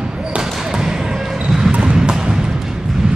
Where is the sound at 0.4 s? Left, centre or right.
Centre.